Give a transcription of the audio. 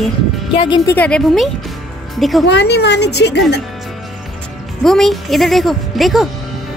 क्या गिनती कर रहे भूमि? देखो। वानी वानी छी गंदा। भूमि इधर देखो, देखो।